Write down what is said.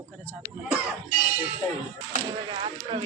लवकरच आतमध्ये. हे बघा, आत प्रवेश.